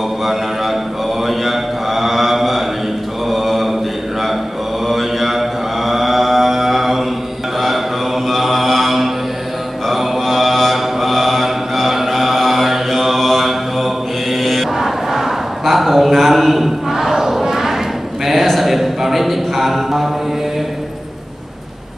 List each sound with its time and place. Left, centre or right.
0.2 s mantra: centre
4.8 s mantra: centre
8.3 s mantra: centre
14.8 s crowd: centre
15.7 s a sound: centre
16.9 s crowd: centre
17.5 s thump: centre
18.2 s a sound: centre